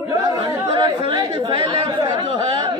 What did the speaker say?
1 crore 75 lakhs का जो है।